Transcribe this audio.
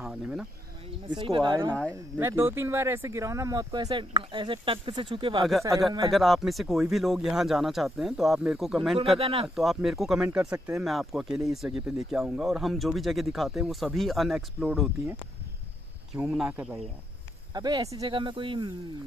आने में ना, इसको आए ना आए। मैं 2-3 बार ऐसे गिरा हूँ ना मौत को, ऐसे ऐसे टक से छू के वापस आया हूँ। अगर आप में से कोई भी लोग यहाँ जाना चाहते हैं तो आप मेरे को कमेंट कर सकते हैं, मैं आपको अकेले इस जगह पे लेके आऊँगा। और हम जो भी जगह दिखाते हैं वो सभी अनएक्सप्लोर्ड होती हैं। क्यों मना कर रहे हैं यार? अबे ऐसी जगह में कोई।